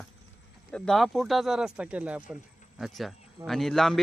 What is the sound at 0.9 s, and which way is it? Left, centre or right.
Speech, centre.